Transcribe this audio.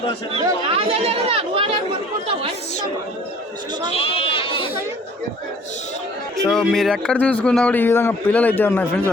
So మీరు ఎక్కడ చూసుకున్నా కూడా ఈ విధంగా పిల్లలు అయితే ఉన్నాయి ఫ్రెండ్స్.